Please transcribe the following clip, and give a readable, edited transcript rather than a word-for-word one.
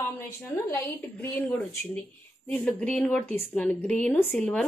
Combination light green కూడా వచ్చింది. దీంట్లో గ్రీన్ కూడా తీసుకున్నాను, గ్రీన్ సిల్వర్.